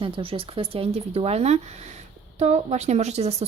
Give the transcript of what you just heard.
To już jest kwestia indywidualna, to właśnie możecie zastosować.